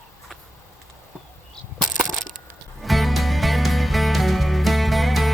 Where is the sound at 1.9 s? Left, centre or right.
Centre.